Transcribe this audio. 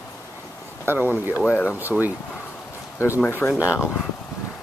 I don't want to get wet. I'm sweet. There's my friend now.